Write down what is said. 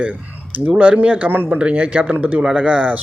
இங்கே இவ்வளோ அருமையாக கமெண்ட் பண்ணுறீங்க, கேப்டனை பற்றி இவ்வளோ அழகாக.